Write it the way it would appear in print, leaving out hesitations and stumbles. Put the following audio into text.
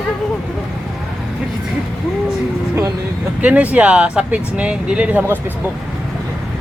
Kini siya sa page ni, dili ni sa mga Facebook.